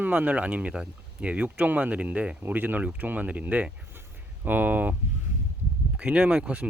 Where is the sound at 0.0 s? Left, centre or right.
Centre.